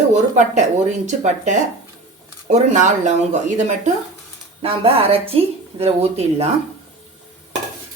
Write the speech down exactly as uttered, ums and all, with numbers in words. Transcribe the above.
ஒரு பட்டை, ஒரு இன்ச்சு பட்டை, ஒரு நாலு லவங்கம், இதை மட்டும் நாம் அரைச்சி இதில் ஊற்றிடலாம்.